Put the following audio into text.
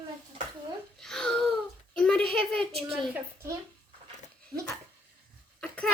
To tu. I marcheweczki. I marchewki. A.